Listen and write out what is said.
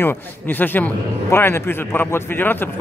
Не совсем правильно пишут про работу федерации.